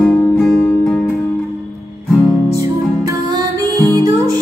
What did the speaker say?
ছোট্ট আমি।